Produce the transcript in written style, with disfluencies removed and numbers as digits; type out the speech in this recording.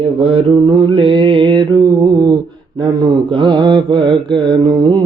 ఎవరును లేరు నను గావగను.